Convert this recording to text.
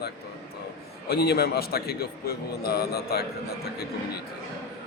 To oni nie mają aż takiego wpływu na takie community.